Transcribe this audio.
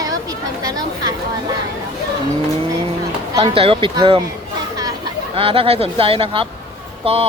ว่าปิดเทอมจะเริ่มขายออนไลน์แล้วค่ะ ตั้งใจว่าปิดเทอม ใช่ค่ะ ถ้าใครสนใจนะครับ ก็